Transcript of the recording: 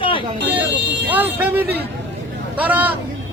All family তারা।